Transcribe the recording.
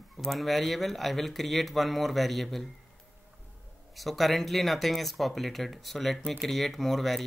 One variable, I will create one more variable. So currently nothing is populated. So let me create more variable.